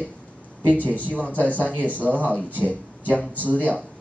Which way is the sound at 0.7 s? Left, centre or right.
Left.